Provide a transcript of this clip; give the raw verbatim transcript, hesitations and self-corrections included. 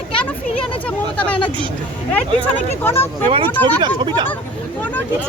কেন ফিরিয়ে এনেছে মমতা ব্যানার্জি? এর পিছনে কি কোনো এবারে ছবিটা, ছবিটা। কোনো কিছু?